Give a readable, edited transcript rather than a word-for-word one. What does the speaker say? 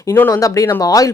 இன்னொன்று வந்து அப்படியே நம்ம ஆயில்.